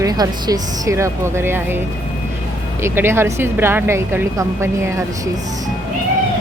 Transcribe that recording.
Hershey's syrup वगैरे आहेत. इकडे हर्षीज ब्रँड आहे, इकडली कंपनी आहे हर्षीज.